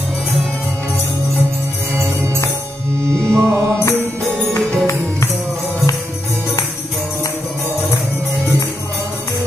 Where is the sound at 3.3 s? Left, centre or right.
Right.